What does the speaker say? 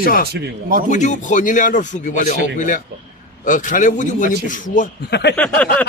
上五九炮，你连着输给我两回了，看来五九炮你不输。